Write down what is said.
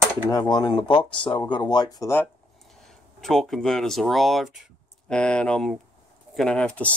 Didn't have one in the box, so we've got to wait for that. Torque converter's arrived, and I'm going to have to